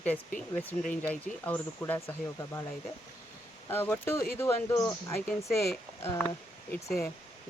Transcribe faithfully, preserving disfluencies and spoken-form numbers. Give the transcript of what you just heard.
S P, Western Range I G ಅವ್ರದ್ದು ಕೂಡ ಸಹಯೋಗ ಭಾಳ ಇದೆ. ಆ, ಒಟ್ಟು ಇದು ಒಂದು, I can say, it's a.